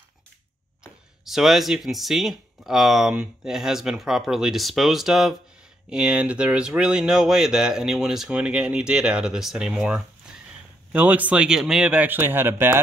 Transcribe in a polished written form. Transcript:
So as you can see, it has been properly disposed of, and there is really no way that anyone is going to get any data out of this anymore. It looks like it may have actually had a battery.